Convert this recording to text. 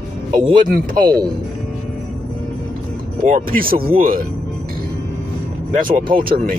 A wooden pole or a piece of wood. That's what poter means.